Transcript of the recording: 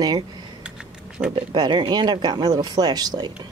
There a little bit better, and I've got my little flashlight.